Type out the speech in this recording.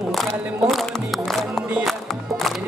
कलमोनी मंदिर।